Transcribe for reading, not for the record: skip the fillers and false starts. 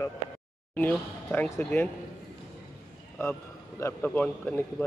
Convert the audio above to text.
New, thanks again. अब laptop on करने के बाद।